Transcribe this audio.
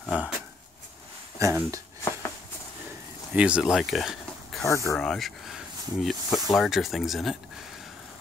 And use it like a car garage. You put larger things in it.